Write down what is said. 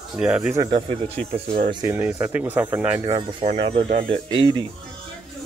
Yeah, these are definitely the cheapest we've ever seen these. I think we saw them for 99 before. Now they're down to 80.